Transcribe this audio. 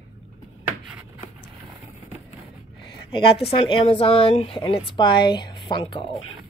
I got this on Amazon and it's by Funko.